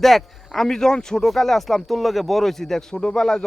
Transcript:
দেখ, আমি যখন ছোটকালে আসলাম তোর লগে বড় হয়েছি, দেখ ছোটবেলায়।